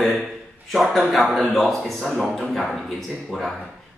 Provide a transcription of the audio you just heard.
फिर short term capital loss इस साल long term capital gain से हो रहा है।